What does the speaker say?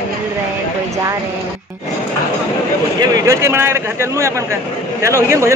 मिल रहे हैं, कोई जा रहे हैं। ये वीडियो के बना कर घर चलनू है अपन का। चलो ये भोजन।